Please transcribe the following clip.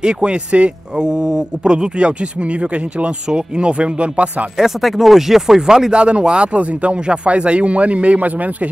E conhecer o produto de altíssimo nível que a gente lançou em novembro do ano passado. Essa tecnologia foi validada no Atlas, então já faz aí um ano e meio mais ou menos que a